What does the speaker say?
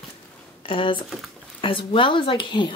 As well as I can.